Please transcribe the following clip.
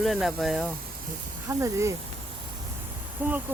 놀래나 봐요. 하늘이.